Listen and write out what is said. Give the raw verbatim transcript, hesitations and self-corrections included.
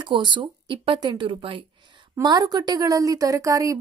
ಕೋಸು ಇಪ್ಪತ್ತೆಂಟು ರೂಪಾಯಿ. ಮಾರುಕಟ್ಟೆಗಳಲ್ಲಿ ತರಕಾರಿ.